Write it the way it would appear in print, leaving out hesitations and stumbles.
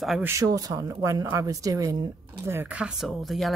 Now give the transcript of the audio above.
I was short on when I was doing the castle, the yellow.